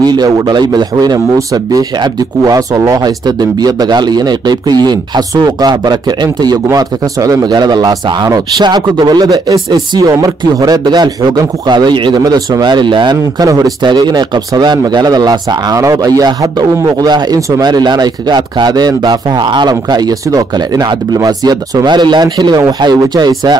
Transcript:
Wiil ee uu dhalay madaxweyne Muuse Biixi Cabdi, kuwaasoo loo haysta dembiyo dagaal iyo inay qayb ka yihiin xasuuqa, barakicinta iyo gumaadka ka socda magaalada Laasacaanood. Shacabka gobolada SSC oo markii hore dagaal xoogan ku qaaday ciidamada Somaliland kana hor istaagay inay qabsadaan magaalada Laasacaanood ayaa hadda u muuqda in Somaliland ay kaga adkaadeen daafaha caalamka iyo sidoo kale dhinaca diblomaasiyadda. Somaliland xilligan waxay wajahaysaa.